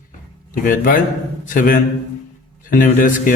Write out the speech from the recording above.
Divide by 7 centimeter square.